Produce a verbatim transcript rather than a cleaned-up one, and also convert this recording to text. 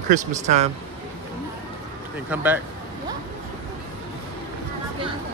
Christmas time and come back. Yeah.